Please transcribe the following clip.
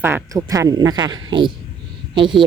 ฝากทุกท่านนะคะ ให้เห็น